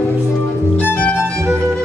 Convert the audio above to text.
(no speech)